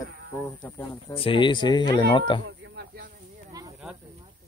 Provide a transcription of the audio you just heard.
Todos chapean el cerco. Sí, sí, se le nota.